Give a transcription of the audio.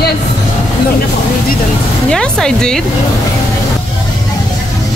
Yes. No, you didn't. Yes, I did.